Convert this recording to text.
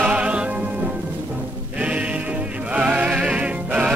In die Weite.